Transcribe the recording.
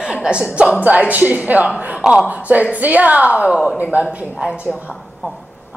那是重灾区哦。所以只要你们平安就好哦。